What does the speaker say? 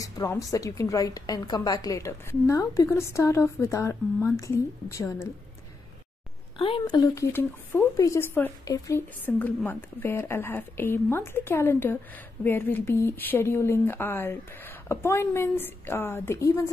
Prompts that you can write and come back later. Now we're going to start off with our monthly journal. I'm allocating 4 pages for every single month, where I'll have a monthly calendar where we'll be scheduling our appointments, the events.